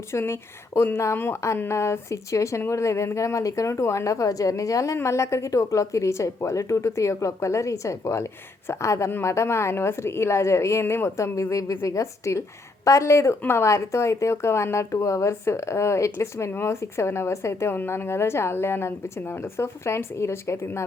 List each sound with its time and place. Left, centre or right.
0.1 s a woman's voice: left